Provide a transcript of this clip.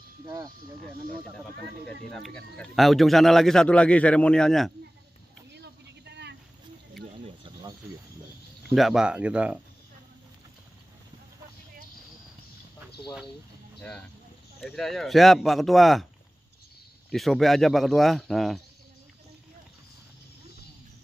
Nah, ujung sana lagi satu lagi seremonialnya. Enggak, Pak, kita. Ya. Ayo sudah, ayo. Siap, Pak Ketua. Disobek aja, Pak Ketua. Nah.